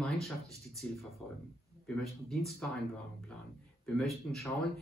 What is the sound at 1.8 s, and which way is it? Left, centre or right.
Speech, centre.